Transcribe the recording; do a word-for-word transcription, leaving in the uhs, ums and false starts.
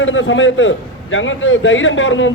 സമയത്ത് ഞങ്ങൾക്ക് ധൈര്യം പകർന്നു.